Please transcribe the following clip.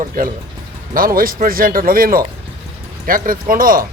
ಕೇಳಿದ್ರು. ನಾನು vice president Naveen tractor ಎತ್ಕೊಂಡು.